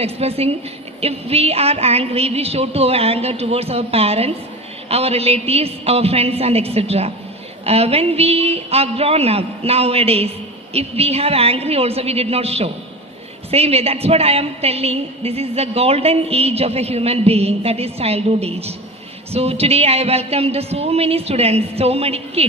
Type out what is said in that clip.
Expressing, if we are angry, we show to our anger towards our parents, our relatives, our friends, and etc. When we are grown up nowadays, if we have angry also, we did not show. Same way, that's what I am telling. This is the golden age of a human being, that is childhood age. So today I welcomed so many students, so many kids.